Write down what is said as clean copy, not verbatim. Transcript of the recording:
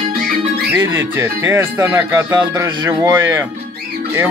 Видите, тесто накатал дрожжевое. И